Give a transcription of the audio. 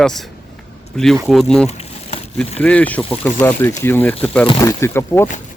Зараз плівку одну відкрию, щоб показати, який в них тепер буде йти капот.